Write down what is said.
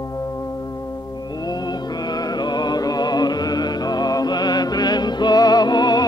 Mujer arena de trenza.